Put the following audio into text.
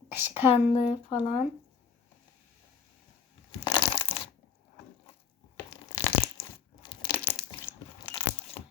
Akışkanlığı falan.